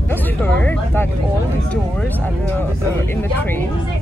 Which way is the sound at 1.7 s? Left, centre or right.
Centre.